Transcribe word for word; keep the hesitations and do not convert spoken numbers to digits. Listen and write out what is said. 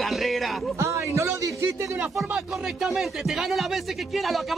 Carrera. Ay, no lo dijiste de una forma correctamente. Te gano las veces que quiera, lo acabo.